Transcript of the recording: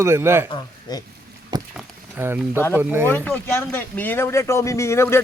അല്ലേ? എന്റെ പൊന്നെ. പലപ്പോഴും ചോദിക്കാറുണ്ട്, മീനെവിടെ ടോമി, മീനെവിടെ?